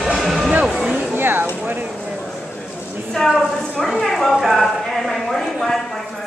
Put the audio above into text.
No, yeah, what So this morning I woke up and my morning went like most.